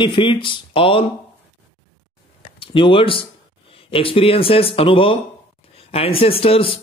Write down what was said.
Benefits all. New words: experiences, अनुभव, ancestors.